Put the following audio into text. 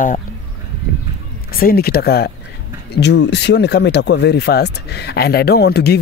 Sahii nikitaka, juu sioni kama itakuwa very fast and I don't want to give.